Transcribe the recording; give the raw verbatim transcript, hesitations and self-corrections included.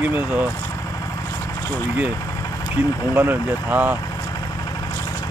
면서 또 이게 빈 공간을 이제 다.